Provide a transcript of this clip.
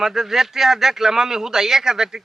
আমাদের যে টিহা দেখলাম আমি হুদাই 1000।